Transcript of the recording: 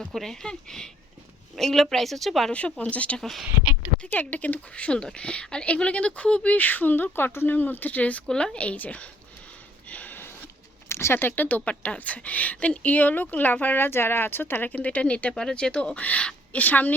করে। হ্যাঁ, এগুলো প্রাইস হচ্ছে 1250 টাকা। একটা থেকে একটা কিন্তু খুব সুন্দর। আর এগুলো কিন্তু খুবই সুন্দর কটনের মধ্যে ড্রেসগুলো। এই যে সাথে একটা দোপাট্টা আছে। দেন ইয়েলো লাভাররা যারা আছো তারা কিন্তু এটা নিতে পারো, যেহেতু সামনে।